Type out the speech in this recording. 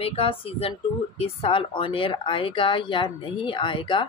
का सीज़न 2 इस साल ऑन एयर आएगा या नहीं आएगा।